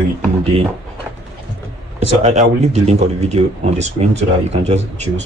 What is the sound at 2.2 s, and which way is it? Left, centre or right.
Speech, right.